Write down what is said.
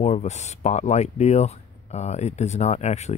More of a spotlight deal. It does not actually